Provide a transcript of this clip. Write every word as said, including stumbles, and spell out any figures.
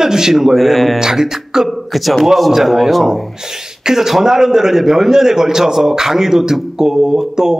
주시는 거예요. 네. 자기 특급 그쵸, 노하우잖아요. 그쵸, 노하우죠. 그래서 저 나름대로 이제 몇 년에 걸쳐서 강의도 듣고 또.